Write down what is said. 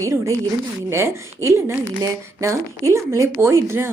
உயிரோட இருந்தா என்ன இல்லைன்னா என்ன, நான் இல்லாமலே போயிடுறேன்.